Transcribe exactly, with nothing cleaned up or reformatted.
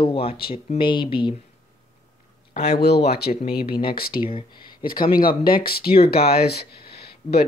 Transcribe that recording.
Watch it, maybe. I will watch it maybe next year. It's coming up next year, guys. But